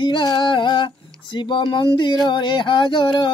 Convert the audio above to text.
ଶିବ ମନ୍ଦିରରେ ହାଜର।